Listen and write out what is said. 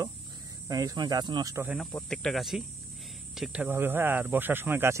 এই সময় গাছ নষ্ট হয় না, প্রত্যেকটা গাছই ঠিকঠাকভাবে হয়। আর বর্ষার সময় গাছে।